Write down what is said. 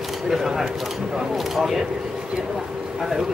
เยอะเยอะว่ะ